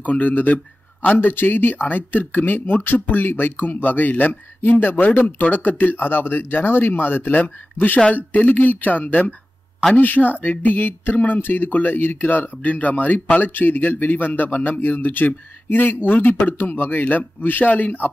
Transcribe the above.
கொண்டிருந்தது. அந்த செய்தி அனைத்திற்குமே முற்றுப்புள்ளி வைக்கும் வகையில இந்த வருடம் தொடக்கத்தில், அதாவது ஜனவரி மாதத்துல விஷால் தெலுங்கில் சார்ந்த அனிஷா ரெட்டியை திருமணம் செய்து கொள்ள இருக்கிறார் அப்படின்ற மாதிரி பல செய்திகள் வெளிவந்த வண்ணம் இருந்துச்சு. இதை உறுதிப்படுத்தும் வகையில விஷாலின்